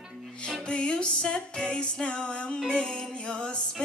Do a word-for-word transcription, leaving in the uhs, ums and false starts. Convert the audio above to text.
But you set pace, now I'm in your space.